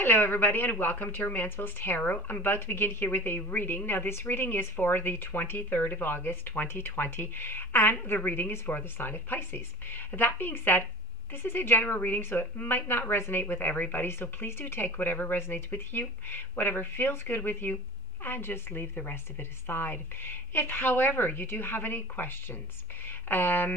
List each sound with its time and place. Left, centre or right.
0.0 s speech: left